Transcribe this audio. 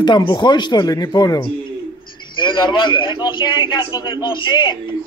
Там бухой, что ли? Не понял. Нормально.